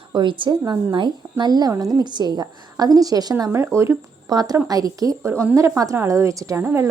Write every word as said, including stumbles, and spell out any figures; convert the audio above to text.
ഒഴിച്ച് നന്നായി നല്ലവണ്ണം ഒന്ന് മിക്സ് ചെയ്യുക. അതിനുശേഷം നമ്മൾ ഒരു പാത്രം അരിക്ക് ഒരു ഒന്നര പാത്രം അളവ് വെച്ചിട്ടാണ് വെള്ളം.